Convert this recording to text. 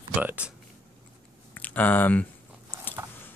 But